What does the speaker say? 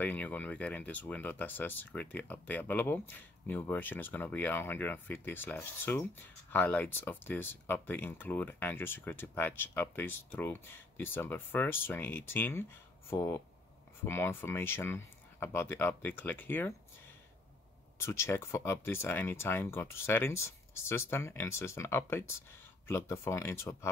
And you're going to be getting this window that says security update available. New version is going to be 150/2. Highlights of this update include Android security patch updates through December 1st, 2018. For more information about the update, click here. To check for updates at any time, go to Settings, System, and System Updates. Plug the phone into a power.